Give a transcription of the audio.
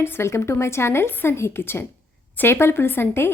Friends, welcome to my channel Sanhi kitchen. చేపల పులుసు అంటే